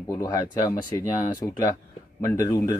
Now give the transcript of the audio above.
Aja mesinnya sudah menderu-deru.